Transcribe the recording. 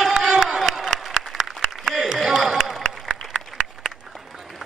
क्या बात।